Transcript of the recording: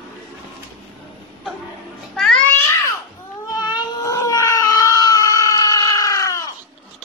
(no speech)